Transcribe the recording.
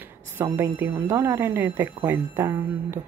Son 21 dólares, le descuentan.